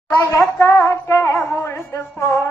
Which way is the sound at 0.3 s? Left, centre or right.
Left.